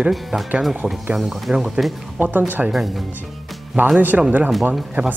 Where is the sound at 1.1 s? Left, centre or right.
Centre.